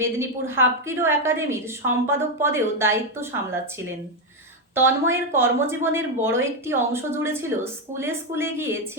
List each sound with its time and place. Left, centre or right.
0.0 s a woman's voice: centre
5.1 s a woman's voice: centre